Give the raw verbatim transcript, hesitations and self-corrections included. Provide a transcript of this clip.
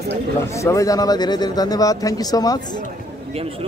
ल सबैजनालाई धेरै धेरै धन्यवाद। Thank you so much. Game सुरु।